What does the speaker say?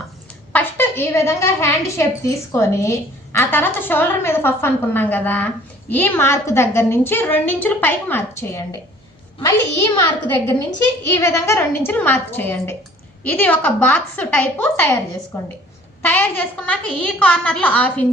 First ఈ విధంగా hand shape తీసుకొని ఆ తర్వాత షోల్డర్ మీద పఫ్ అనుకున్నాం కదా, ఈ మార్క్ దగ్గర నుంచి 2 ఇంచులు పైకి మార్క్ చేయండి. మళ్ళీ ఈ మార్క్ దగ్గర నుంచి ఈ విధంగా 2 ఇంచులు మార్క్ చేయండి. ఇది ఒక బాక్స్ టైపు తయారు చేసుకోండి. తయారు చేసుకున్నాక ఈ కార్నర్లో హాఫ్ ఇంచు.